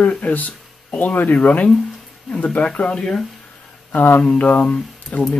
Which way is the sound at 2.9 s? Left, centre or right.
Centre.